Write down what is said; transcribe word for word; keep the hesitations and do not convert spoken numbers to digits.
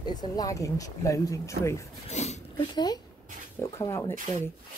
It's a lagging loading truth. Okay, it'll come out when it's ready.